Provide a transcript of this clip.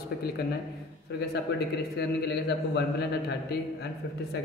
इस पर क्लिक करना है। फिर गाइस आपको डिक्रीज करने के लिए गाइस आपको 1 minute 30 and 50 second।